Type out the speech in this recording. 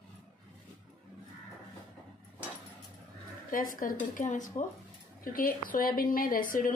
Press कर करके हम इसको, क्योंकि सोयाबीन में रेसिडुअल।